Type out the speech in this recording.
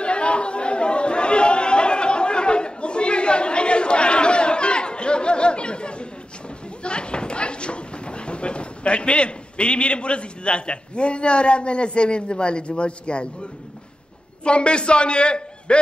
Öğretmenim, benim yerim burası işte zaten. Yerini öğrenmene sevindim Ali'cim, hoş geldin. Son 5 saniye.